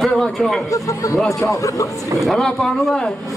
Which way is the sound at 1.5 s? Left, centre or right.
Left.